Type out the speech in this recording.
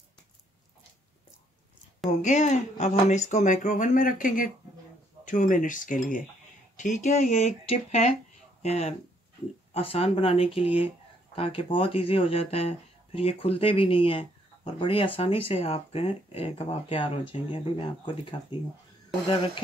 हो गया है। अब हम इसको माइक्रोवेव में रखेंगे 2 मिनट्स के लिए। ठीक है, ये एक टिप है आसान बनाने के लिए, ताकि बहुत इजी हो जाता है, फिर ये खुलते भी नहीं हैं और बड़ी आसानी से आपके कबाब तैयार हो जाएंगे। अभी मैं आपको दिखाती हूँ। उधर रखें।